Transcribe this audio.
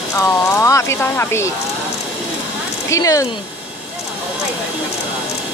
อ๋อ พี่ต้อยทาบี พี่หนึ่ง